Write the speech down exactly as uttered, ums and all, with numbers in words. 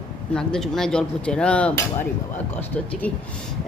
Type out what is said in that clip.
নাক দিয়ে চুপনায় জল পড়ছে না, বাবা রে বাবা, কষ্ট হচ্ছে কি।